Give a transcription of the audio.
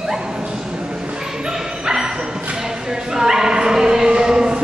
Exercise.